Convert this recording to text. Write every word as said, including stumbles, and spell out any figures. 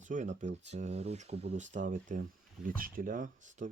Працює на пилці. Ручку буду ставити від штіля сто.